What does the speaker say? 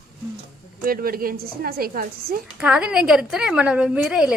వేడి వేడిగా ఏం చేసి నా చేయి కాల్చేసి. కాదు, నేను గరితేనే మన మీరే.